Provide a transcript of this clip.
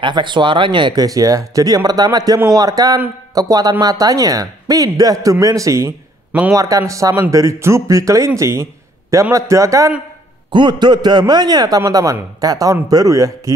Efek suaranya ya guys ya. Jadi yang pertama dia mengeluarkan kekuatan matanya, pindah dimensi, mengeluarkan summon dari Jubi kelinci, dan meledakkan Gudodamanya teman-teman. Kayak tahun baru ya.